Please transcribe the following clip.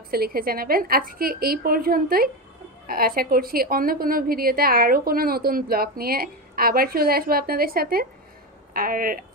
লিখে জানাবেন। আজকে এই পর্যন্তই। আশা করছি অন্য কোনো ভিডিওতে আরও কোনো নতুন ব্লগ নিয়ে আবার চলে আসবো আপনাদের সাথে। আর।